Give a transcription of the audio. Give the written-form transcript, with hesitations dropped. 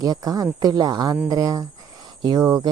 కాంతుల ఆంధ్ర యోగ.